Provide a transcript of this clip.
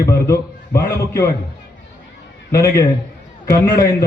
ಬಾರದು. ಬಹಳ ಮುಖ್ಯವಾಗಿ ನನಗೆ ಕನ್ನಡದಿಂದ.